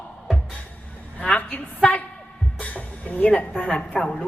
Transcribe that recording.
หากินไส้ อย่างนี้แหละทหารเก่า